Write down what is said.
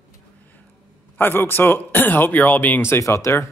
Hi, folks. So I hope you're all being safe out there.